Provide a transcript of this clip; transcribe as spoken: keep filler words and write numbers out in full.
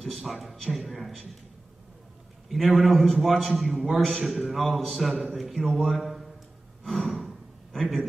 Just like a chain reaction. You never know who's watching you worship, and then all of a sudden they think, you know what? They've been